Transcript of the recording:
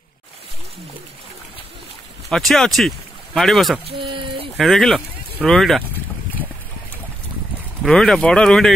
ଅଛି ଅଛି, ମାଡ଼ି ବସ। ଦେଖିଲ ରୋହିଟା, ରୋହିଟା ବଡ଼ ରୋହିଟା।